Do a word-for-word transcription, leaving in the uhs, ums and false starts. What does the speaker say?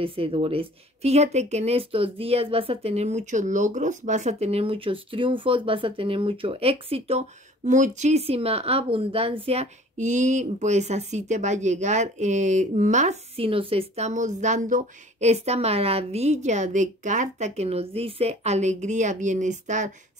Merecedores. Fíjate que en estos días vas a tener muchos logros, vas a tener muchos triunfos, vas a tener mucho éxito, muchísima abundancia y pues así te va a llegar eh, más si nos estamos dando esta maravilla de carta que nos dice alegría, bienestar,